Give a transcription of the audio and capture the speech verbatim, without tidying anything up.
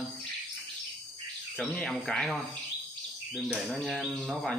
Chấm nhẹ một cái thôi, đừng để nó nó vào.